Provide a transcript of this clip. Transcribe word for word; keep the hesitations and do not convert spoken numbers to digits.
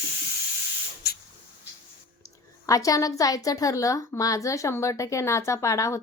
अचानक जायचं ठरलं. माझं शंभर टक्के नाचा पाडा होता.